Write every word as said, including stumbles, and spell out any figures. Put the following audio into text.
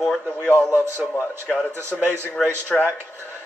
That we all love so much, God, at this amazing racetrack.